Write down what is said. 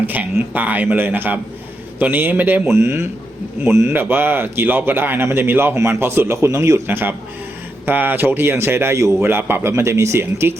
แข็งตายมาเลยนะครับ ตัวนี้ไม่ได้หมุนหมุนแบบว่ากี่รอบก็ได้นะ มันจะมีรอบของมันพอสุดแล้วคุณต้องหยุดนะครับ ถ้าโช้คที่ยังใช้ได้อยู่เวลาปรับแล้วมันจะมีเสียงกิ๊ก